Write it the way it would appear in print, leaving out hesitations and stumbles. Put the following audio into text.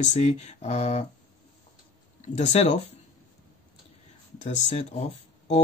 Say the set of